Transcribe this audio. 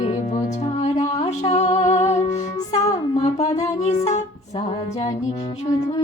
বোঝার আশা। সা মা পা ধা নি সা, সা জানি শুধু।